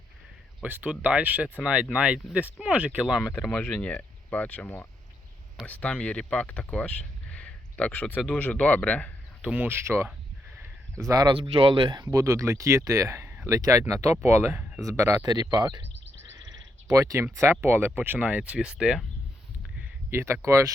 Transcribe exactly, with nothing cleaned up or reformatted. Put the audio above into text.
Ось тут далі, це навіть, навіть десь може кілометр, може ні. Бачимо, ось там є ріпак також. Так що це дуже добре, тому що зараз бджоли будуть летіти, летять на то поле, збирати ріпак. Потім це поле починає цвісти. І також.